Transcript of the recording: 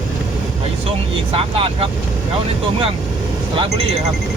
ไปส่งอีก3ล้านครับแถวในตัวเมืองสระบุรีครับ